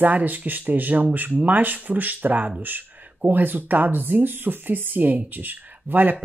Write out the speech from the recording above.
Áreas que estejamos mais frustrados, com resultados insuficientes, vale a